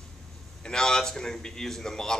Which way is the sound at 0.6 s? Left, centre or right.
Centre.